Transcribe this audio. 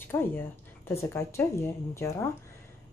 ጋር የተዘጋጀ የእንጀራ።